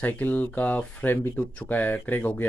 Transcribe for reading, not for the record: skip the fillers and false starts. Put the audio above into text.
Cycle का frame भी टूट चुका है, क्रैक हो गया।